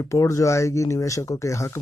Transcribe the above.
Report जो आएगी निवेशकों के हक।